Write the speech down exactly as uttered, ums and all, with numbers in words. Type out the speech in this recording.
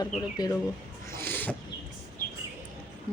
তারপরে বেরোবো।